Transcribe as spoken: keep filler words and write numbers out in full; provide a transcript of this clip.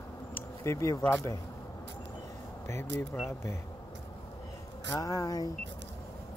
Baby rabbit. Baby rabbit. Hi.